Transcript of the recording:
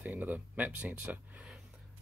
End of the map sensor.